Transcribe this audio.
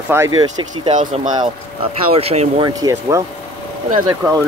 5-year, 60,000 mile powertrain warranty as well. And as I crawl